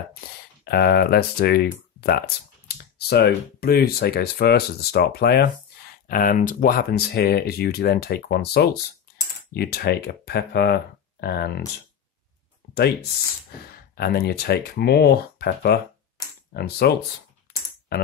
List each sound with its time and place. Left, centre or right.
0.7 s speech: left
13.5 s speech: left
17.5 s typing: left